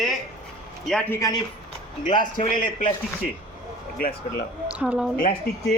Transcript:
या ठिकाणी ग्लास ठेवलेले आहेत प्लॅस्टिकचे. ग्लास कडला. हा, लावला. प्लॅस्टिकचे.